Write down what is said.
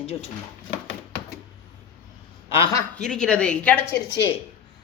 செஞ்சு வச்சுருந்தோம். ஆஹா, இருக்கிறது, கிடச்சிருச்சு.